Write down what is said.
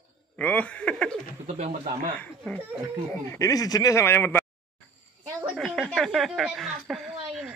Oh. Tetap yang pertama. Ini sejenis sama yang pertama. Yang kucing dikasih durian mapung ini.